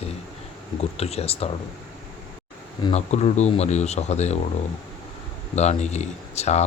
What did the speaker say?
గుర్తు చేస్తాడు. నకులుడు మరియు సహదేవుడు దానికి చాలా.